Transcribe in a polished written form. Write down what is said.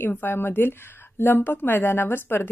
इम्फाळमधील लंपक मैदानावर स्पर्धेला.